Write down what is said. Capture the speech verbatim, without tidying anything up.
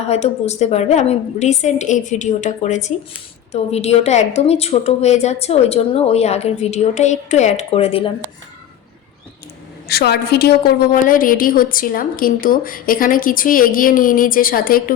হয়তো বুঝতে পারবে। আমি রিসেন্ট এই ভিডিওটা করেছি, তো ভিডিওটা একদমই ছোট হয়ে যাচ্ছে, ওই জন্য ওই আগের ভিডিওটা একটু অ্যাড করে দিলাম। শর্ট ভিডিও করব বলে রেডি হচ্ছিলাম, কিন্তু এখানে কিছুই এগিয়ে নিইনি যে সাথে একটু।